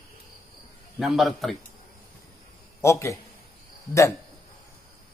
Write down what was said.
Number 3. Okay, then.